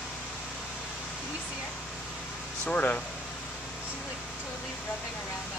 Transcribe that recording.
Can you see her? Sort of. She's like totally rubbing around.